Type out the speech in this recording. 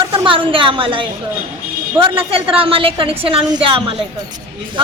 तर मारून द्या आम्हाला एक. बोर नसेल तर आम्हाला एक कनेक्शन आणून द्या आम्हाला एक.